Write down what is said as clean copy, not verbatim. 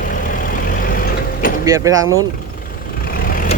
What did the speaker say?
เบียดไปทางนู้น